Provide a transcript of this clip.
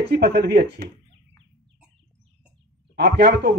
अच्छी, फसल भी अच्छी। आपके यहाँ तो।